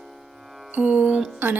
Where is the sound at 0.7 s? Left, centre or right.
Right.